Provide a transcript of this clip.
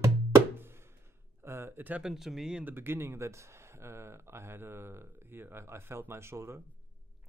It happened to me in the beginning that I had a here I felt my shoulder.